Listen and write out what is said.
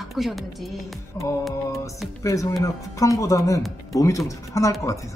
바꾸셨는지. 쓱배송이나 쿠팡보다는 몸이 좀 편할 것 같아서.